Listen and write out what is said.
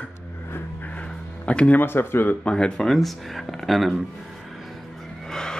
I can hear myself through my headphones, and I'm.